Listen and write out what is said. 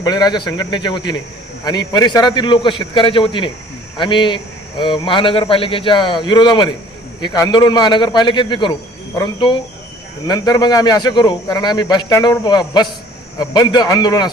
बळीराजा संघटनेच्या वतीने आणि परिसरातील लोक शेतकऱ्याच्या वतीने आम्ही महानगरपालिकेच्या विरोधामध्ये एक आंदोलन महानगरपालिकेत बी करू, परंतु नंतर मग आम्ही असं करू, कारण आम्ही बसस्टँडवर बस बंद आंदोलन.